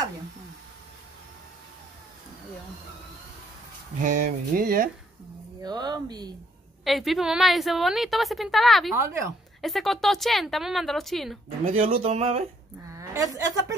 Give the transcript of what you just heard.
Mira. Ey, Pipe, mamá, ese bonito va a ser pintalabio. Adiós. Ese costó 80, mamá, de los chinos. De medio luto, mamá, ¿ves? Esa.